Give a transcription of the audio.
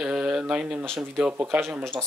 Na innym naszym wideopokazie można.